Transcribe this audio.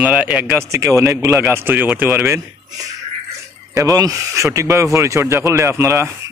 আপনারা এক গাছ থেকে অনেকগুলা গাছ তৈরি করতে পারবেন এবং সঠিকভাবে পরিচর্যা করলে আপনারা।